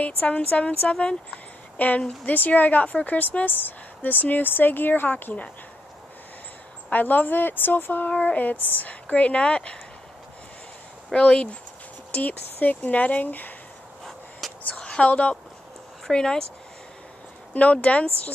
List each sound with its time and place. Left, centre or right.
0.0 s a woman's voice: left
6.9 s a woman's voice: left
8.1 s speech: left
11.1 s speech: centre
12.1 s a woman's voice: left
14.4 s a sound: centre
14.8 s a woman's voice: left
16.1 s speech: centre
17.6 s speech: left